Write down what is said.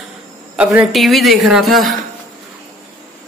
अपने टीवी देख रहा था।